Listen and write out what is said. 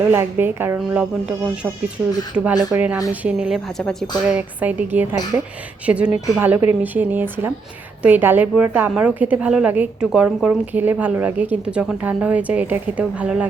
লাগবে, কারণ লবণ টবণ সব কিছু একটু ভালো করে না মিশিয়ে নিলে ভাজাভাজি করে এক সাইডে গিয়ে থাকবে, সেজন্য একটু ভালো করে মিশিয়ে নিয়েছিলাম। তো এই ডালের বড়াটা আমারও খেতে ভালো লাগে, একটু গরম গরম খেলে ভালো লাগে, কিন্তু যখন ঠান্ডা হয়ে যায় এটা খেতেও ভালো লাগে।